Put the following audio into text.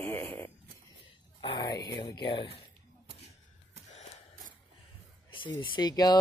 All right, here we go. See the seagull?